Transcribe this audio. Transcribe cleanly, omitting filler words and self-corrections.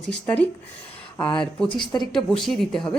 25 তারিখ, আর 25 তারিখটা বসিয়ে দিতে হবে।